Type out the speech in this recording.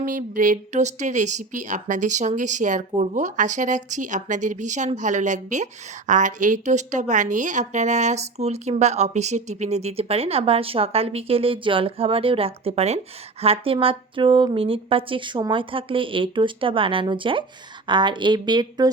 আমি bread টোস্টের recipe আপনাদের সঙ্গে শেয়ার করব। আশা রাখছি আপনাদের ভীষণ ভালো লাগবে। আর এই টোস্টটা বানিয়ে আপনারা স্কুল কিংবা অফিসে টিফিনে দিতে পারেন, আবার সকাল বিকেলে জলখাবারেও রাখতে পারেন। হাতে মাত্র মিনিট পাঁচেক সময় থাকলে এই টোস্টটা বানানো যায়। আর এই ব্রেড টোস্ট।